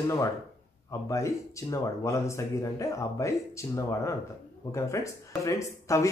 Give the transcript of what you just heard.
చిన్నవాడు, అబ్బాయి చిన్నవాడు. వలదు సగీర్ అంటే ఆ అబ్బాయి చిన్నవాడు అని అర్థం. ఓకేనా ఫ్రెండ్స్? ఫ్రెండ్స్.